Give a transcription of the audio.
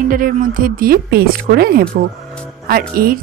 গ্রাইন্ডারের মধ্যে দিয়ে পেস্ট করে নেব। আর এর